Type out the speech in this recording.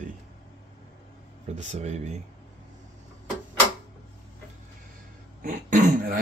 For the Civivi. And I